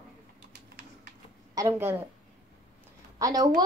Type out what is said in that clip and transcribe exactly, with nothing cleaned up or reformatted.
I don't get it. I know what.